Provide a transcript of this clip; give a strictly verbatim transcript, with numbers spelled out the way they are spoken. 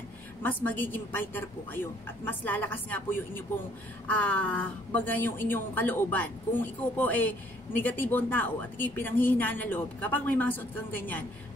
Mas magiging fighter po kayo at mas lalakas nga po yung inyo pong, uh, baga yung inyong kalooban. Kung ikaw po ay eh, negatibo ang tao at ikay pinanghihinaan na loob, kapag may mga suot kang ganyan,